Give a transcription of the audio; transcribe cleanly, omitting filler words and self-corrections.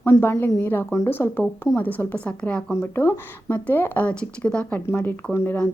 ಒಂದು ಬಾಣಲೆಗೆ ನೀರು ಹಾಕ್ಕೊಂಡು ಸ್ವಲ್ಪ ಉಪ್ಪು ಮತ್ತು ಸ್ವಲ್ಪ ಸಕ್ಕರೆ ಹಾಕ್ಕೊಂಬಿಟ್ಟು ಮತ್ತು ಚಿಕ್ಕ ಚಿಕ್ಕದಾಗಿ ಕಟ್ ಮಾಡಿ ಇಟ್ಕೊಂಡಿರೋ.